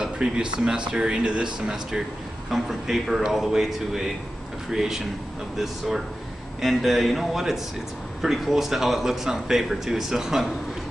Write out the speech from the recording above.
Previous semester into this semester, come from paper all the way to a creation of this sort. And you know what? It's pretty close to how it looks on paper too. So I'm